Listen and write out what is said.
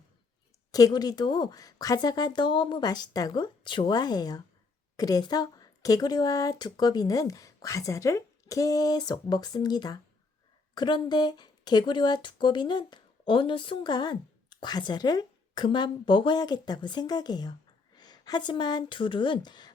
개구리도 과자가 너무 맛있다고 좋아해요. 그래서 개구리와 두꺼비는 과자를 계속 먹습니다. 그런데 개구리와 두꺼비는 어느 순간 과자를 그만 먹어야겠다고 생각해요. 하지만 둘은